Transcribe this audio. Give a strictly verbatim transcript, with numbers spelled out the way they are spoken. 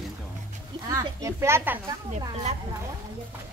Ah, de plátano, de plátano.